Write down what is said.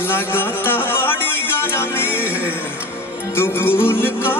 लगाता बड़ी गरमी तू कूल।